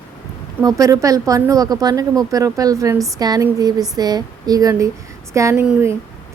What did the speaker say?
30 రూపాయలు పన్ను, ఒక పన్నుకి 30 రూపాయలు ఫ్రెండ్స్ స్కానింగ్ తీపిస్తే. ఇగోండి స్కానింగ్.